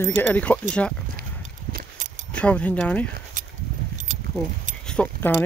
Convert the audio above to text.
We get helicopters at Cheltenham down here, or stop down here.